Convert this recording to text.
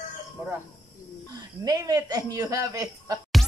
Mura. Name it and you have it.